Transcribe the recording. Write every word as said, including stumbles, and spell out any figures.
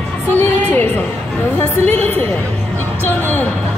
슬리르트에서 연산 슬리르트예요. 익전은.